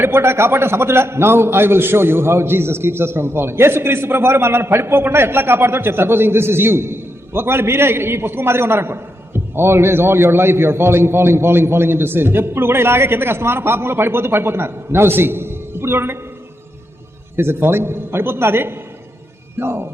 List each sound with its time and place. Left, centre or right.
0.0 s a man's voice: right
17.3 s a man's voice: right